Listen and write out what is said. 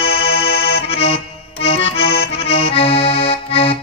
(no speech)